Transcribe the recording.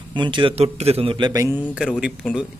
ಮುಂಚಿದ ತೊಟ್ಟು ತೊಂದುರ್ಲೆ ಭಯಂಕರ ಉರಿಪುಂಡು.